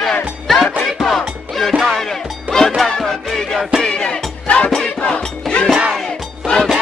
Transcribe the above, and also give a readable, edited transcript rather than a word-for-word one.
The people united will never be defeated. The people united will.